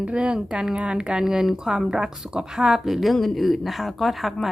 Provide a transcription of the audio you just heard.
เรื่องการงานการเงินความรักสุขภาพหรือเรื่องอื่นๆนะคะ ก็ทักมา